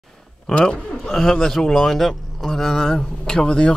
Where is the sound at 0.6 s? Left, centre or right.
Centre.